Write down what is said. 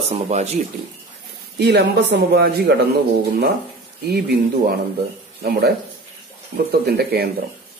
സമഭാജി കിട്ടി. ഈ ലംബ സമഭാജി കടന്നു പോകുന്ന ഈ ബിന്ദുവാണെന്ത്? നമ്മുടെ വൃത്തത്തിന്റെ കേന്ദ്രം.